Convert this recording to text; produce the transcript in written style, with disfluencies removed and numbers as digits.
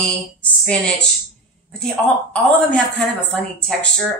spinach, but they all of them have kind of a funny texture.